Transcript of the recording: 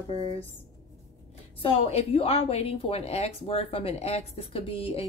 Lovers. So if you are waiting for an ex, word from an ex, this could be a